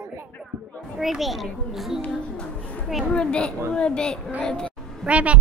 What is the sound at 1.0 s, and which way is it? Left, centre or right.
A child's voice, centre.